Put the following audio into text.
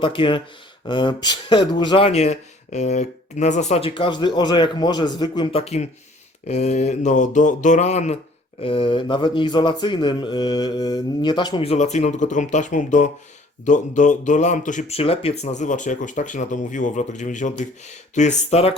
Takie przedłużanie na zasadzie każdy orze jak może, zwykłym takim no, do ran, nawet nie izolacyjnym, nie taśmą izolacyjną, tylko taką taśmą do lam, to się przylepiec nazywa, czy jakoś tak się na to mówiło w latach 90. To jest stara